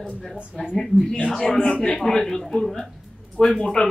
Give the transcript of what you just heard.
यहाँ पर अगर आप देखेंगे जोधपुर में कोई मोटा।